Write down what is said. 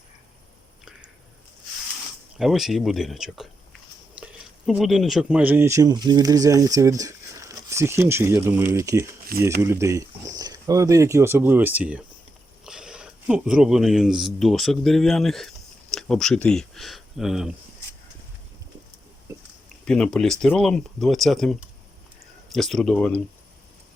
А ось її будиночок. Ну, будиночок майже нічим не відрізняється від всіх інших, я думаю, які є у людей. Але деякі особливості є. Ну, зроблений він з досок дерев'яних, обшитий пінополістиролом 20-м екструдованим.